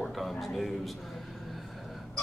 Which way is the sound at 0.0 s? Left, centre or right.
Centre.